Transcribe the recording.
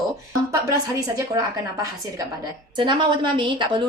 14 hari saja korang akan nampak hasil dekat badan. Senaman Water Mummy tak perlu.